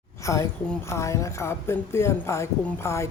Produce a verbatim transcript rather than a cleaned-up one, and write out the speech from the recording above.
พายคุมพายนะครับ เพื่อนๆพายคุมพาย